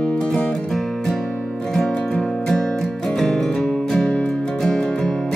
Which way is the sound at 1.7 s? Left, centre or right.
Centre.